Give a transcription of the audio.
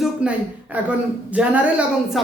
নাই। এখন জেনারেল এবং।